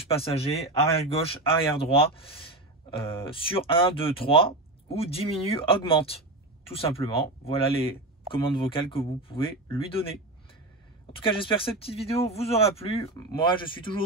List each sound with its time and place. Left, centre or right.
0.0 s speech: left
11.1 s speech: centre